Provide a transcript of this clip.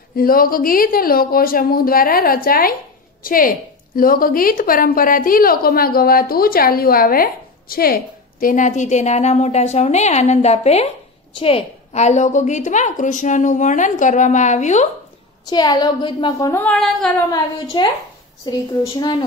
લોકગીત લોકો સમૂહ દ્વારા રચાય છે. લોકગીત પરંપરાથી લોકોમાં ગવાતું ચાલ્યું આવે છે. તેનાથી તે નાના મોટા સૌને આનંદ આપે છે. આ લોકગીતમાં કૃષ્ણનું વર્ણન કરવામાં આવ્યું છે. આ લોકગીતમાં કોનું વર્ણન કરવામાં આવ્યું છે? શ્રી કૃષ્ણનું.